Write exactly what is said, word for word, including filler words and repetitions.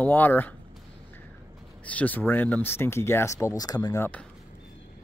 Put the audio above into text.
Water. It's just random stinky gas bubbles coming up.